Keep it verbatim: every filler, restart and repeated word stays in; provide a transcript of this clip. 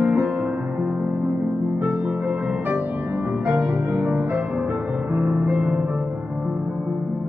(no speech)